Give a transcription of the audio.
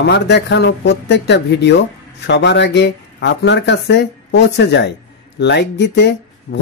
আমার দেখানো প্রত্যেকটা ভিডিও সবার আগে আপনার কাছে পৌঁছে যায়। লাইক দিতে।